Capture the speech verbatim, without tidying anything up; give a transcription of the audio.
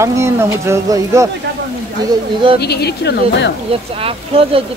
양이 너무 적어. 이거 이거 이거 이게 일 킬로그램 넘어요. 이거 쫙 펴져.